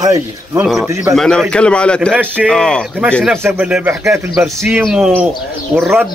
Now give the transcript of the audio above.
ممكن تجيبها ما أنا بتكلم على تمشي نفسك بحكاية البرسيم والرد.